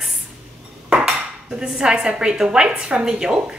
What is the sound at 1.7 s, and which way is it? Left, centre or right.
A woman's voice, right.